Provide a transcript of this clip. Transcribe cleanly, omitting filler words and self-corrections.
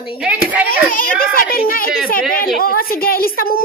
87 87 nga, 87. Oo, sige, lista mo.